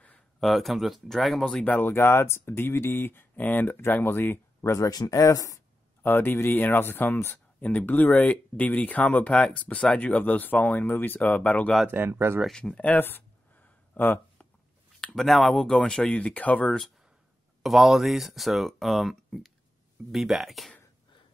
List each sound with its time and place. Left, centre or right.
0.4 s speech: centre
1.4 s speech: centre
1.8 s speech: left
4.9 s speech: left
6.0 s speech: left
12.1 s speech: right
12.4 s speech: centre
13.0 s a sound: left
15.0 s speech: centre; by 16.7 s left
17.6 s speech: centre